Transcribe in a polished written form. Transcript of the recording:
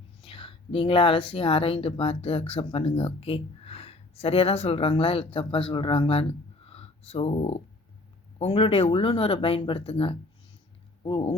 நீங்களே அலசி ஆராய்ந்து பார்த்து அக்செப்ட் பண்ணுங்கள். ஓகே, சரியாக தான் சொல்கிறாங்களா இல்லை தப்பாக சொல்கிறாங்களான்னு. ஸோ உங்களுடைய உள்ளுணர்வை பயன்படுத்துங்க.